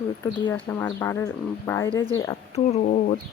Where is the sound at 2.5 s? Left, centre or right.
Left.